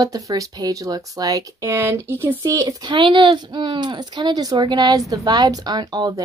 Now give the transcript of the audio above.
What the first page looks like, and you can see it's kind of disorganized. The vibes aren't all there.